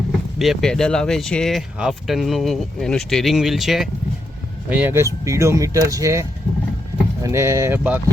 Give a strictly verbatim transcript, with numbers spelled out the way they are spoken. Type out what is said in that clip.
બે પેડલ આવે છે, હાફ ટનનું એનું સ્ટેરિંગ વ્હીલ છે. અહીંયા આગળ સ્પીડોમીટર છે અને બાકી.